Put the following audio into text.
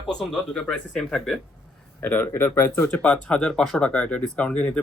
পছন্দ, দুটো প্রাইসই সেম থাকবে। এটার প্রাইস হচ্ছে 5500 টাকা। এটা ডিসকাউন্ট দিয়ে নিতে।